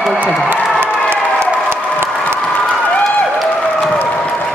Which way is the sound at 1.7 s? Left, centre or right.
Right.